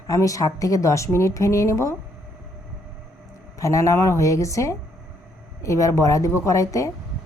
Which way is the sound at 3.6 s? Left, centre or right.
Left.